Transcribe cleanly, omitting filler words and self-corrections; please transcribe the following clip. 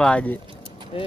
Aje.